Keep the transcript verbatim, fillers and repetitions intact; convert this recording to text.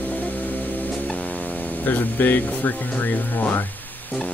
There's a big freaking reason why.